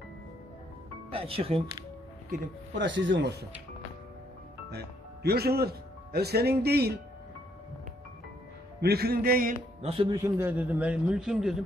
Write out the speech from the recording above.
Ben çıkayım, gideyim. Burası sizin olsun. He. Diyorsunuz ev senin değil. Mülkün değil. Nasıl mülküm değil dedim. Ben mülküm dedim.